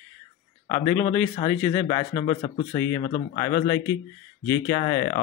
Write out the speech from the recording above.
आप देख लो, मतलब ये सारी चीज़ें, बैच नंबर सब कुछ सही है। मतलब I was like कि ये क्या है।